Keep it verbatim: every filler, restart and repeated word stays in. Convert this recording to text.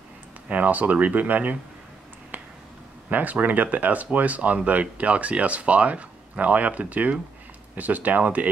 And also the reboot menu. Next, we're gonna get the S-Voice on the Galaxy S five. Now all you have to do is just download the